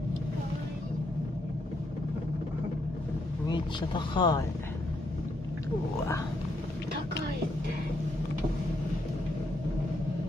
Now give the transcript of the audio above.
めっちゃ高い。うわ。高いって。